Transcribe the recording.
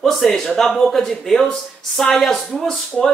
Ou seja, da boca de Deus saem as duas coisas.